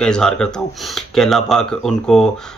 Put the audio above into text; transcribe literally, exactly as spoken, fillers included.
इजहार करता हूँ कि अल्लाह पाक उनको।